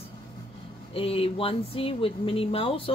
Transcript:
A onesie with Minnie Mouse.